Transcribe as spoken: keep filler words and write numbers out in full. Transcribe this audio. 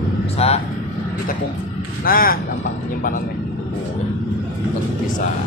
Bisa ditekuk. Nah, gampang penyimpanannya. Uh, bisa.